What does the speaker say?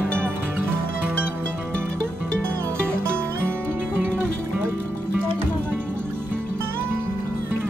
右こぎます。左曲がります。